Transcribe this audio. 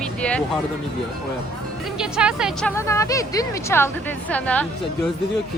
Midye. Buharda midye. O yap. Bizim geçen sene çalan abi dün mü çaldı dedi sana? Gözde diyor ki.